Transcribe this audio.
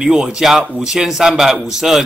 离我家5352。